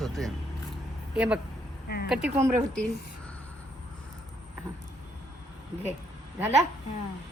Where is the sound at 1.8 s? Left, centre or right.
Left.